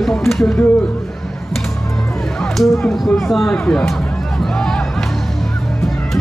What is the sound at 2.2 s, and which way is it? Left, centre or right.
Speech, centre.